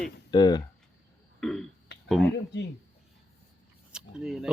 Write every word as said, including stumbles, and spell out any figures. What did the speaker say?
เออ ผม เรื่องจริง นี่นะ